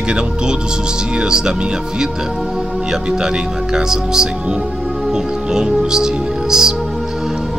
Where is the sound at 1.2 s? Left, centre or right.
Centre.